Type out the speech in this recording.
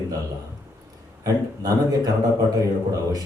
ಅಲ್ಲ. ಆ್ಯಂಡ್ ನನಗೆ ಕನ್ನಡ ಪಾಠ ಹೇಳ್ಕೊಡೋ ಅವಶ್ಯಕತೆ.